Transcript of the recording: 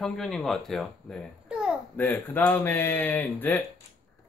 평균인 것 같아요. 네. 또요. 네, 그 다음에 이제.